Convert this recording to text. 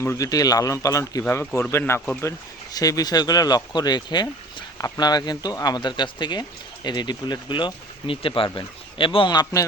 মুরগিটি লালন পালন কীভাবে করবেন না করবেন সেই বিষয়গুলো লক্ষ্য রেখে আপনারা কিন্তু আমাদের কাছ থেকে এই রেডি পুলেটগুলো নিতে পারবেন। এবং আপনি